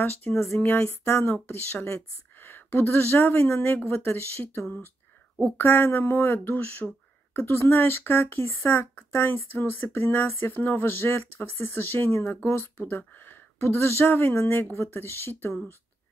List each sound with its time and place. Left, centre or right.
0.3 s speech: centre
0.7 s a sound: left
1.5 s speech: left
7.3 s speech: left